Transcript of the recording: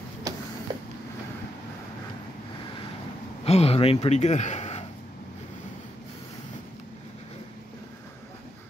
Oh, it rained pretty good.